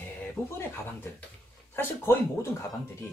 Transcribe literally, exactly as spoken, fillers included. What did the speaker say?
대부분의 가방들, 사실 거의 모든 가방들이.